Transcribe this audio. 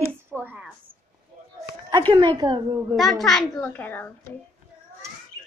Full house. I can make a real good one. Don't try and look at other people.